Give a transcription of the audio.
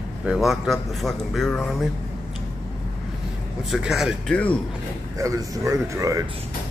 They locked up the fucking beer on me. What's it gotta do? Heavens to Murgatroyds.